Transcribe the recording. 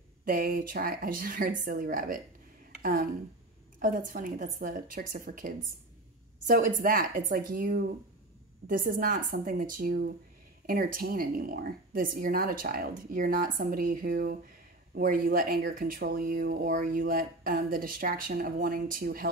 They try, I just heard Silly Rabbit. Oh, that's funny. That's the Tricks Are for Kids. So it's that. It's like you, this is not something that you entertain anymore. This, you're not a child. You're not somebody where you let anger control you, or you let the distraction of wanting to help.